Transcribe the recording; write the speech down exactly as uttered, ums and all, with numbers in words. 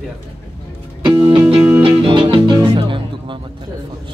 לצלם דוגמה בטלפון.